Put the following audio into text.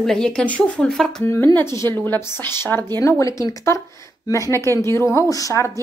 الأولى هي كنشوفوا الفرق من النتيجة الأولى بصح الشعر ديالنا، ولكن أكثر ما حنا كنديروها والشعر.